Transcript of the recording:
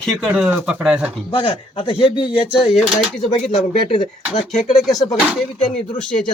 खेकड पकडायसाठी. बघा, आता हे बी याचं हे लाईटीचं बघितलं आपण, बॅटरीचं. आता खेकडे कसं बघा, ते बी त्यांनी दृश्य याच्यात.